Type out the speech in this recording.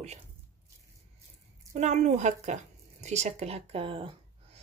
ونعملوه هكا في شكل هكا.